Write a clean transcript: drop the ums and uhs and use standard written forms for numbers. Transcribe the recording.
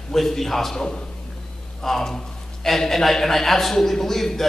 With the hospital. And I absolutely believe that.